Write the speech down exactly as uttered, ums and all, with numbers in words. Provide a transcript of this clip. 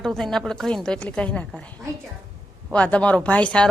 થઈને આપણે કહીને તો એટલી કઈ ના કરે. વાહ, તમારો ભાઈ સારો.